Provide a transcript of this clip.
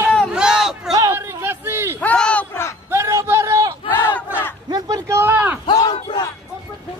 Ha u Prah! Ri Khasi! Ha u Prah! Baroh baroh! Ha u Prah! Ngin pynkylla! Ha u Prah!